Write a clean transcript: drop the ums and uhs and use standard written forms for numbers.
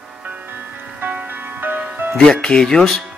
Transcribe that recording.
De aquellos